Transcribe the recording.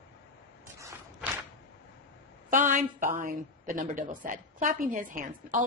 Fine, fine, the number devil said, clapping his hands, and all